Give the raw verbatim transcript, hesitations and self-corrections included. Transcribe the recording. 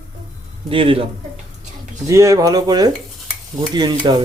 দিয়ে দিলাম। দিয়ে ভালো করে গুটিয়ে নিতে হবে।